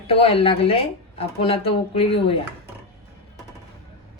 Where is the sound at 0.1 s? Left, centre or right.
Left.